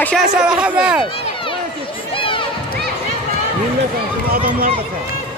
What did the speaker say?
Qəşəngsən Əhməd. Millət bu adamlar da.